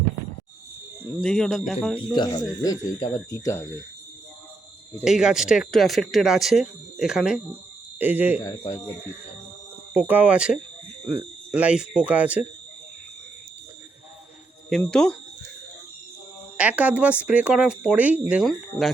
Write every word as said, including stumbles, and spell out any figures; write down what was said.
দেখি ওটা দেখা। দিতে হবে, বুঝেছো? এটা আবার দিতে হবে। এই গাছটা একটু এফেক্টেড আছে এখানে, এই যে আর কয়েকবার দিতে হবে। পোকাও আছে, লাইফ পোকা আছে, কিন্তু এক আধবার স্প্রে করার পরেই দেখুন গাছ।